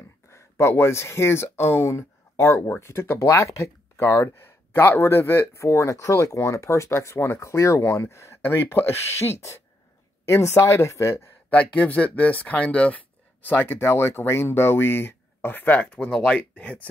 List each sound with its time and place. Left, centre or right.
0.3 s speech: left
11.5 s speech: centre
13.5 s speech: left